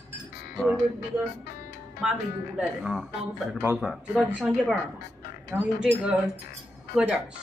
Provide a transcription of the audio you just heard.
这个是那个妈给邮来的包子粉，这是包子粉。知道你上夜班吗？然后用这个喝点。